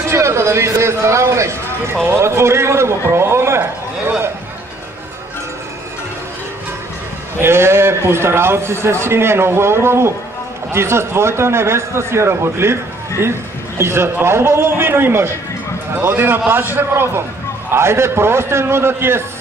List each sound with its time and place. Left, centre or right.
0.1 s a man's voice: right
7.3 s a man's voice: right
13.7 s a man's voice: right